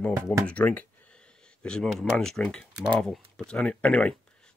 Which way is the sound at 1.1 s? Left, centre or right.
Centre.